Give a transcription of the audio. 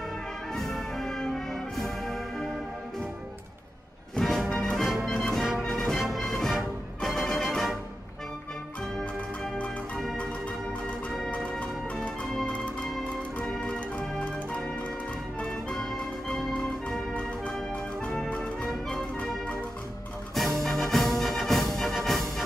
(no speech)